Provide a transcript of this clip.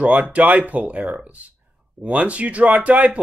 Draw dipole arrows. Once you draw dipole